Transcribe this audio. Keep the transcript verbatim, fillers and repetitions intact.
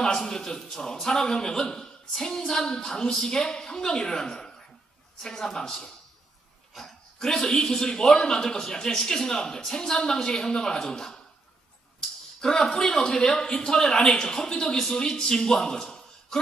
말씀드렸던 것처럼 산업혁명은 생산 방식의 혁명이 일어난다는 거예요. 생산 방식에. 그래서 이 기술이 뭘 만들 것이냐. 그냥 쉽게 생각하면 돼요. 생산 방식의 혁명을 가져온다. 그러나 뿌리는 어떻게 돼요? 인터넷 안에 있죠. 컴퓨터 기술이 진보한 거죠.